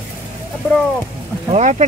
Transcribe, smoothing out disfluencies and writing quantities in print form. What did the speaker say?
Bro.